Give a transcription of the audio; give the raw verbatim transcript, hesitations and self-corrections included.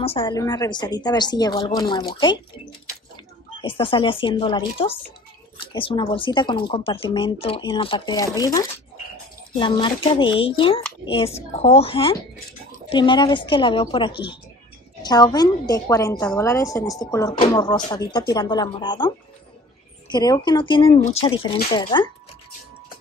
Vamos a darle una revisadita a ver si llegó algo nuevo, ¿ok? Esta sale a cien dolaritos. Es una bolsita con un compartimento en la parte de arriba. La marca de ella es Cole Haan. Primera vez que la veo por aquí. Calvin de cuarenta dólares en este color como rosadita tirándole a morado. Creo que no tienen mucha diferencia, ¿verdad?